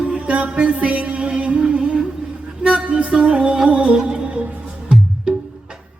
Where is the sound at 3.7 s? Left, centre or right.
Right.